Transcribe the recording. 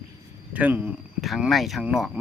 เทิงทั้งในทั้งนอก